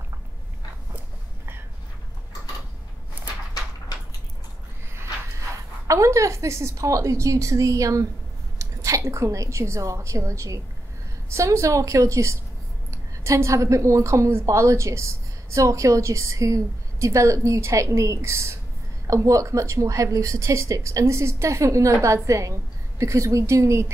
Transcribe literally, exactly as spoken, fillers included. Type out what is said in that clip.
I wonder if this is partly due to the um, technical nature of zooarchaeology. Some zooarchaeologists tend to have a bit more in common with biologists, zooarchaeologists who develop new techniques and work much more heavily with statistics, and this is definitely no bad thing, because we do need